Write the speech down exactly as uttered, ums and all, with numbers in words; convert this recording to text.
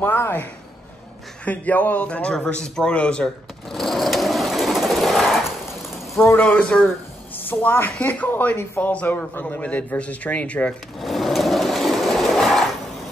My. Yellow Avenger versus Brodozer. Brodozer slide, oh, and he falls over for Unlimited versus Training Truck.